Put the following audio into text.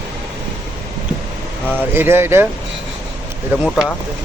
আর এটা এটা এটা মোটা।